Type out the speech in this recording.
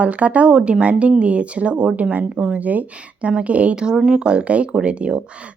কলকাটাও ও demanding দিয়েছিল, ওর demand অনুযায়ী যে আমাকে এই ধরনের কলকাই করে দিও।